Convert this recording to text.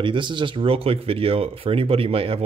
This is just a real quick video for anybody who might have